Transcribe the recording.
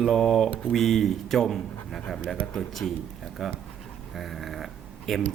ร V จมนะครับ แล้วก็ตัว G แล้วก็ M.